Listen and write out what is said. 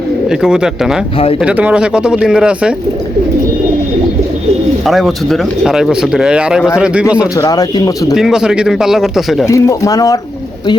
এই কবুতরটা না? হ্যাঁ, এই। এটা তোমার বাসায় কত দিন ধরে আছে? 2.5 বছর ধরে। 2.5 বছর ধরে। এই 2.5 বছরে 2 বছর, 2.5-3 বছর ধরে। 3 বছরে কি তুমি পাল্লা করতেছো এটা? মানে ওর।